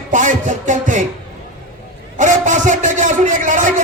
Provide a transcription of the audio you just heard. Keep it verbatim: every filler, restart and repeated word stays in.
पाय चलते. अरे, पासष्ट टक्के असून एक लढाई.